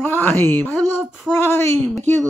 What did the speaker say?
Prime. I love Prime. I can't